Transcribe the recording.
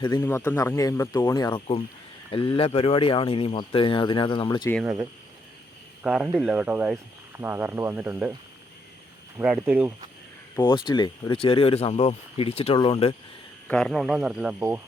ഇതിന് മൊത്തം നിറഞ്ഞു കഴിയുമ്പോൾ തോണി ഇറക്കും. എല്ലാ പരിപാടിയാണ് ഇനി മൊത്തം അതിനകത്ത് നമ്മൾ ചെയ്യുന്നത്. കറണ്ടില്ല കേട്ടോ ഗൈസ്. ആ കറണ്ട് വന്നിട്ടുണ്ട്. ഇവിടെ അടുത്തൊരു പോസ്റ്റിൽ ഒരു ചെറിയൊരു സംഭവം ഇടിച്ചിട്ടുള്ളതുകൊണ്ട് കറണ്ട് ഉണ്ടോയെന്ന് അറിയത്തില്ല. അപ്പോൾ